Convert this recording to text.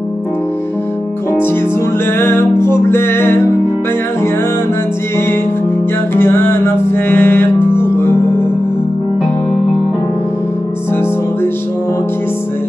Quand ils ont leurs problèmes, ben y a rien à dire, y a rien à faire pour eux. Ce sont des gens qui s'aiment.